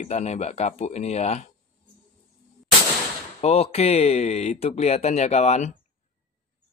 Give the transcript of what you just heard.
Kita nembak kapuk ini ya. Oke, itu kelihatan ya kawan.